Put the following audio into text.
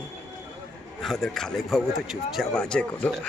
আমাদের খালেকবাবু তো চুপচাপ আছে, কোনো।